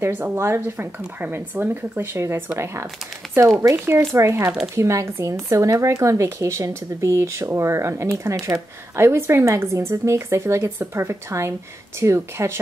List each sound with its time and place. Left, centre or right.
0.0 s a woman's voice: right